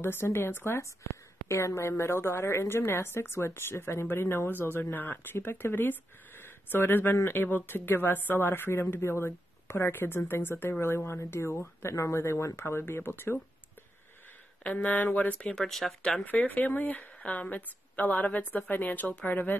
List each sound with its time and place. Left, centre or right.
0.0 s a woman's voice: left
1.5 s a woman's voice: left
9.8 s a woman's voice: left
14.6 s speech: left
15.4 s speech: centre
16.3 s speech: left